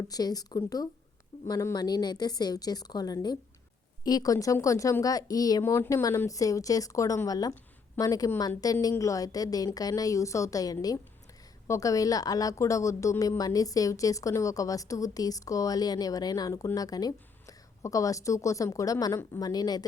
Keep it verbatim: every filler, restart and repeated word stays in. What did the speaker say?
చేసుకుంటూ మనం మనీని అయితే సేవ్ చేసుకోవాలండి. ఈ కొంచెం కొంచెంగా ఈ అమౌంట్ని మనం సేవ్ చేసుకోవడం వల్ల మనకి మంత్ ఎండింగ్లో అయితే దేనికైనా యూస్ అవుతాయండి. ఒకవేళ అలా కూడా వద్దు, మేము మనీ సేవ్ చేసుకొని ఒక వస్తువు తీసుకోవాలి అని ఎవరైనా అనుకున్నా కానీ ఒక వస్తువు కోసం కూడా మనం మనీని అయితే.